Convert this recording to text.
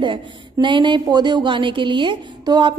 है नए नए पौधे उगाने के लिए। तो आप।